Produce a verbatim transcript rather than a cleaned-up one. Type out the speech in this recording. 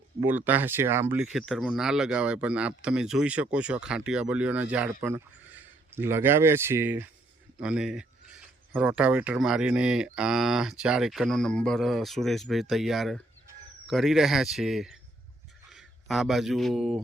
બોલતા હશે આંબલી ખેતરમાં ના લગાવાય, પણ આપ તમે જોઈ શકો છો, ખાટી આંબલીઓના ઝાડ પણ લગાવ્યા છે અને રોટાવેટર મારીને આ ચાર એકરનો નંબર સુરેશભાઈ તૈયાર કરી રહ્યા છે. આ બાજુ.